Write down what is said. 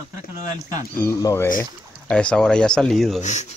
¿Crees que lo ve al instante? Lo ve. A esa hora ya ha salido.